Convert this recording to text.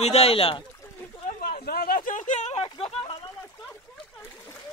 বিদায়লা।